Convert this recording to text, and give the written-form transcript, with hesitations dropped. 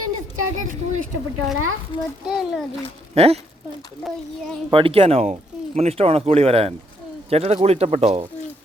School ഇഷ്ടപ്പെട്ടോടാ? ഏ, പഠിക്കാനോ? മുന്നിഷ്ടമാണോ സ്കൂളിൽ വരാൻ? ചേട്ടയുടെ സ്കൂൾ ഇഷ്ടപ്പെട്ടോ?